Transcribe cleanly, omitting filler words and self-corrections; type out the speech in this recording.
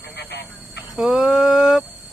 ปึ๊บ